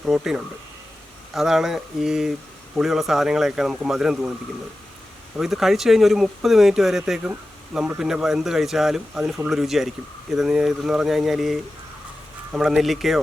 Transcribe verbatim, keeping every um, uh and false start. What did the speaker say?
പ്രോട്ടീനുണ്ട്. അതാണ് ഈ പുളിയുള്ള സാധനങ്ങളെയൊക്കെ നമുക്ക് മധുരം തോന്നിപ്പിക്കുന്നത്. അപ്പോൾ ഇത് കഴിച്ചു കഴിഞ്ഞ് ഒരു മുപ്പത് മിനിറ്റ് വരത്തേക്കും നമ്മൾ പിന്നെ എന്ത് കഴിച്ചാലും അതിന് ഫുള്ള് രുചിയായിരിക്കും. ഇതെന്ന് ഇതെന്ന് പറഞ്ഞു കഴിഞ്ഞാൽ ഈ നമ്മുടെ നെല്ലിക്കയോ.